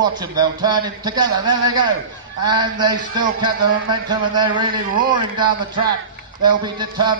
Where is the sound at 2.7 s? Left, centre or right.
Centre.